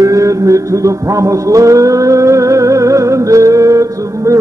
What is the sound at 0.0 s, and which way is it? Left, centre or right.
Music, right.